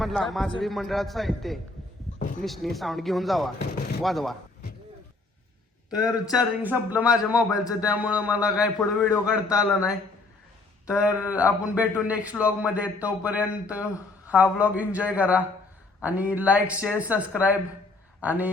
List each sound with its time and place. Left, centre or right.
0.0 s a man's voice: centre
5.9 s a man's voice: centre